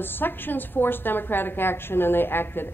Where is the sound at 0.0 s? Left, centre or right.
Left.